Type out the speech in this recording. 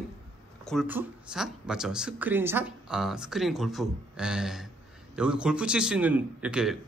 골프샷? 맞죠? 스크린샷? 아, 스크린 골프. 예. 여기 골프 칠 수 있는 이렇게.